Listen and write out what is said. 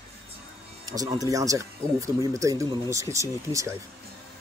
Als een Antilliaan zegt proef, dan moet je meteen doen, want anders schiet ze in je knieschijf.